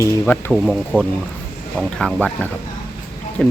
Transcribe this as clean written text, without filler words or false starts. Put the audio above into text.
มีวัตถุมงคลของทางวัดนะครับ จะ